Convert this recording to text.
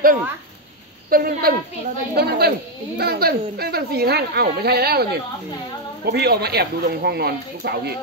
ตึ้ง ตึ้งตึ้งตึ้งตึ้งตึ้งตึ้งตึ้งตึ้งตึ้งสี่ครั้งเอ้าไม่ใช่แล้วนี่ เพราะพี่ออกมาแอบดูตรงห้องนอนลูกสาวพี่